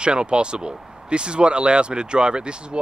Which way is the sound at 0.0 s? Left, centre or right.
Right.